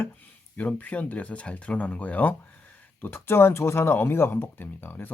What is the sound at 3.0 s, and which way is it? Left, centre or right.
Speech, left.